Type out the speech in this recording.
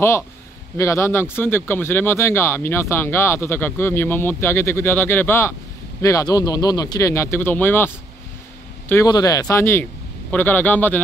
目がだんだんくすんでいくかもしれませんが、皆さんが温かく見守ってあげていただければ、目がどんどんどんどん綺麗になっていくと思います。ということで、3人これから頑張って。